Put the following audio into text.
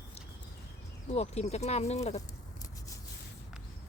ลวกถิ่มจักน้ำนึงแล้วก็